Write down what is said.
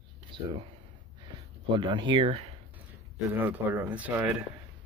So plug down here. There's another plug on this side.